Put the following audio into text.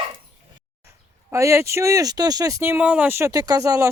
А я чую, що знімала, що ти казала.